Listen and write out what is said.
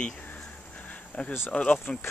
Because I'd often